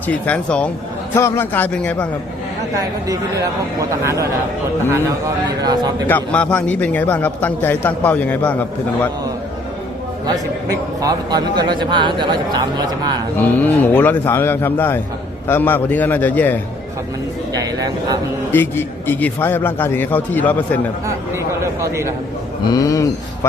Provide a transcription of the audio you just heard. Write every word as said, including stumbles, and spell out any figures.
ฉีดแสนสองสภาพร่างกายเป็นไงบ้างครับ ร่างกายก็ดีขึ้นด้วยแล้วเพราะปลดทหารด้วยนะครับปลดทหารแล้วก็มีเวลาซ้อมเต็ม กลับมาภาคนี้เป็นไงบ้างครับ ตั้งใจตั้งเป้ายังไงบ้างครับเพชรอนุวัฒน์ ร้อยสิบไม่ขอตอนไม่เกินร้อยสิบห้าตั้งแต่ร้อยสิบสามถึงร้อยสิบห้า อืมโหร้อยสิบสามยังทำได้ ถ้ามากกว่านี้ก็น่าจะแย่ ครับมันใหญ่แรงครับมัน อีกกี่อีกกี่ไฟต์ครับร่างกายถึงจะเข้าที่ร้อยเปอร์เซ็นต์ครับ นี่ก็เริ่มเข้าที่แล้วครับ อืม